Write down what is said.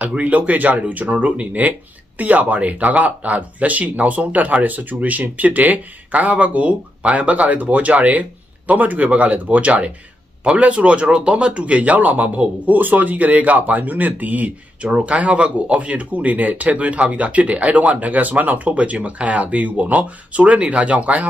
Agree လုပ်ခဲ့ကြတယ်လို့ကျွန်တော်တို့အနေနဲ့သိရပါတယ်။ဒါကဒါလက်ရှိနောက်ဆုံးတက်ထားတဲ့ situation ဖြစ်တယ်။ကိုင်ဟာဘတ်ကိုဘိုင်ယန်ဘက်ကလည်းသဘောကျတယ်။သောမတ်တူခေဘက်ကလည်းသဘောကျတယ်။ဘာဖြစ်လဲဆိုတော့ကျွန်တော်တို့သောမတ်တူခေရောက်လာမှာမဟုတ်ဘူး။ဟိုအစောကြီးကတည်းကဘိုင်မြူနစ်တီကျွန်တော်တို့ကိုင်ဟာဘတ်ကို option တစ်ခုအနေနဲ့ထည့်သွင်းထားပြီးသားဖြစ်တယ်။အဲတုန်းက Nagelsmann တောင်ထုတ်ပယ်ခြင်းမခံရသေးဘူးပေါ့နော်။ဆိုတဲ့အနေထားကြောင့်ကိုင်ဟာ